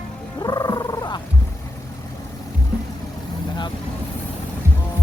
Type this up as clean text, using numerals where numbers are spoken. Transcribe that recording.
นะครับ